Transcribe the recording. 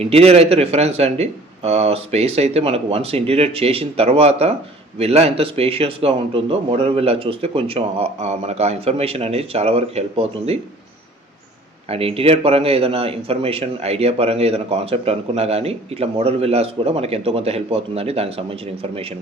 Interior అయితే reference అండి. Space అయితే మనకు వన్స్ ఇంటీరియర్ చేసిన తర్వాత విల్లా ఎంత స్పేషియస్గా ఉంటుందో మోడల్ విల్లా చూస్తే కొంచెం మనకు ఆ ఇన్ఫర్మేషన్ అనేది చాలా వరకు హెల్ప్ అవుతుంది. అండ్ ఇంటీరియర్ పరంగా ఏదైనా ఇన్ఫర్మేషన్, ఐడియా పరంగా ఏదైనా కాన్సెప్ట్ అనుకున్నా కానీ ఇట్లా మోడల్ విల్లాస్ కూడా మనకి ఎంతో కొంత హెల్ప్ అవుతుందండి, దానికి సంబంధించిన ఇన్ఫర్మేషన్.